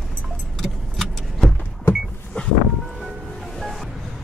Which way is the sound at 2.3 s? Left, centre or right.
Left.